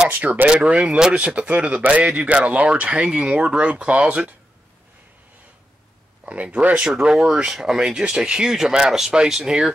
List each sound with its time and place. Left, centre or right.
0.1 s speech: right
0.5 s speech: centre
6.2 s speech: right